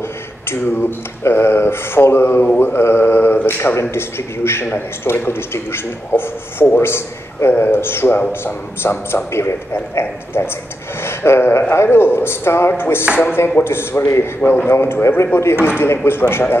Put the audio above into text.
To follow the current distribution and historical distribution of force throughout some period, and that's it. I will start with something what is very well known to everybody who is dealing with Russia.